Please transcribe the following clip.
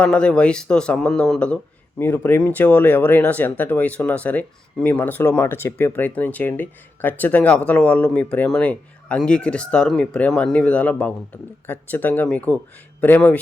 అన్నది వయసుతో సంబంధం ఉండదు. మీరు ప్రేమించే వాళ్ళు ఎవరైనా ఎంతటి వయసు ఉన్నా సరే మీ మనసులో మాట చెప్పే ప్రయత్నం చేయండి. ఖచ్చితంగా అవతల వాళ్ళు మీ ప్రేమని అంగీకరిస్తారు. మీ ప్రేమ అన్ని విధాలా బాగుంటుంది. ఖచ్చితంగా మీకు ప్రేమ.